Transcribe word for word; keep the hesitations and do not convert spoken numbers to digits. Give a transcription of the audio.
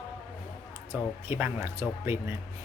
โจ๊กที่บางหลักโจ๊กปรินนะ